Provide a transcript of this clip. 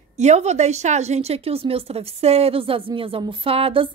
E eu vou deixar, gente, aqui os meus travesseiros, as minhas almofadas.